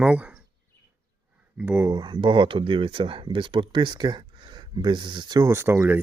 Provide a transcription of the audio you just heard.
Бо багато дивиться без підписки, без цього ставлять.